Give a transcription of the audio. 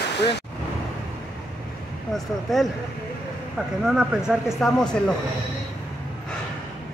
Cuídense. Nuestro hotel, para que no van a pensar que estamos en lo.